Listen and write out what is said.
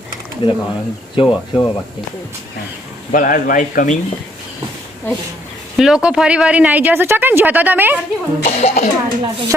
બધા ખાવાનું કેવો કેવો બાકી. હા, ભલા આજ વાઈફ કમિંગ. લોકો ફરી વળીને આવી જશે. ચોકન જતો તમે?